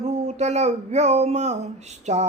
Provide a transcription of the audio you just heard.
भूतलव्योम।